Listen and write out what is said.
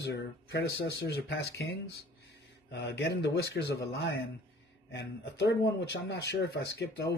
Or predecessors or past kings, getting the whiskers of a lion, and a third one, which I'm not sure if I skipped over.